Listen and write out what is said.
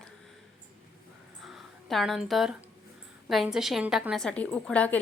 त्यानंतर गाईंचं शेण टाकण्यासाठी उखडा केला.